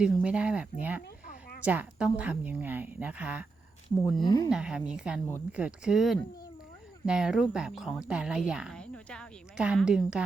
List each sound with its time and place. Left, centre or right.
0.0 s a woman's voice: centre
4.2 s speech: centre
4.4 s a woman's voice: centre